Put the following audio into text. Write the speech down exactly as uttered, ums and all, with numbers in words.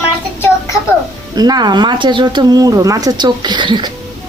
মাছের চোখ খাবো? না, মাছের তো মুড়ো, মাছের চোখ কি করে?